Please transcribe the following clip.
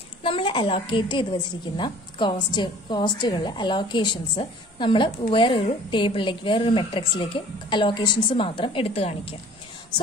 നമ്മൾ അലോക്കേറ്റ് ചെയ്ത് വെച്ചിരിക്കുന്ന കോസ്റ്റുകൾ അലോക്കേഷൻസ് നമ്മൾ വേറൊരു ടേബിളിലേക്ക്, വേറൊരു മെട്രിക്സിലേക്ക് അലോക്കേഷൻസ് മാത്രം എടുത്തു കാണിക്കുക. സോ